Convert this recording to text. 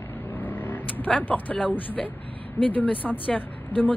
Peu importe là où je vais, mais de me sentir, de